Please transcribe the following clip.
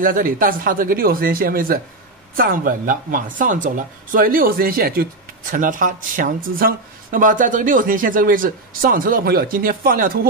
在这里，但是它这个60天线位置站稳了，往上走了，所以60天线就成了它强支撑。那么在这个60天线这个位置上车的朋友，今天放量突破。